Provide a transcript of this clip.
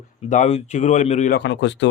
దావీదు చిగురు వలె మీరు ఈ లోకానికి వస్తూ.